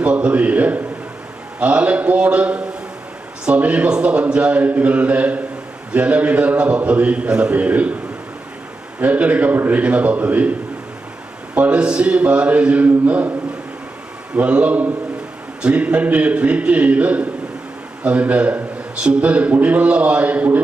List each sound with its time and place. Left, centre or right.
0.0 s a man's voice: centre
9.0 s a man's voice: right
11.5 s a man's voice: right
14.3 s a man's voice: right